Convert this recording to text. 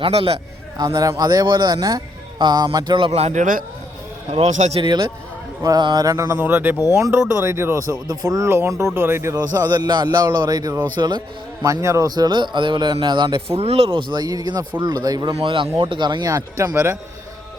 കണ്ടല്ലേ? അന്നേരം അതേപോലെ തന്നെ മറ്റുള്ള പ്ലാന്റുകൾ, റോസാ ചെടികൾ രണ്ടെണ്ണം 100 രൂപ type on root variety rose. ഇത് full on root variety rose. അതെല്ലാം അല്ലാതുള്ള വെറൈറ്റി റോസുകൾ, മഞ്ഞ റോസുകൾ. അതേപോലെ തന്നെ അതാണ്ട് ഫുള്ള് റോസ്. ഈ ഇരിക്കുന്ന ഫുള്ള് ഇവിടെ മുതൽ അങ്ങോട്ട് കറങ്ങി അറ്റം വരെ.